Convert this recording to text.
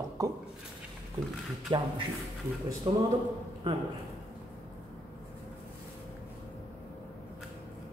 Quindi mettiamoci in questo modo. Allora.